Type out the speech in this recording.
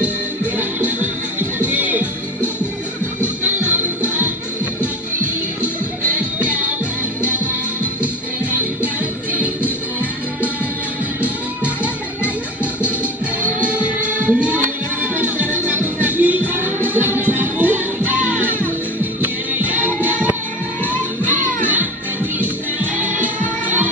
Ini dari Karangasem masih ada 100 lagi yang dibantu.